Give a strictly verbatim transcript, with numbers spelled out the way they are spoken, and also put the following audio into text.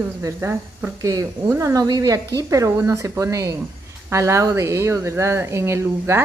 ¿Verdad? Porque uno no vive aquí, pero uno se pone al lado de ellos, ¿verdad? En el lugar.